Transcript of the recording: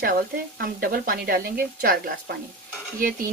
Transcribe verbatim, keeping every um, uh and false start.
चावल थे, हम डबल पानी डालेंगे, चार ग्लास पानी। ये तीन।